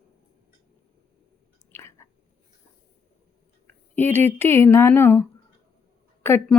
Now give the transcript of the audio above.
ಈ ರೀತಿ ನಾನು ಕಟ್.